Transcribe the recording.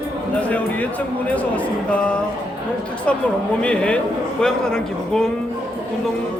안녕하세요. 우리 예천군에서 왔습니다. 농특산물 홍보 및 고향사랑 기부금 운동.